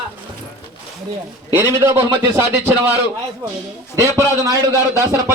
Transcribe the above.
ఎనిమిదో బహుమతి సాధించిన వారు దీపరాజు నాయుడు గారు, దాసరపల్లి.